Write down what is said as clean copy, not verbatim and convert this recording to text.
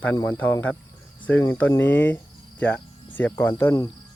พันธุ์หมอนทองครับ ซึ่งต้นนี้จะเสียบก่อนต้น